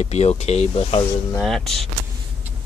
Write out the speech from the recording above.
Be okay, but other than that.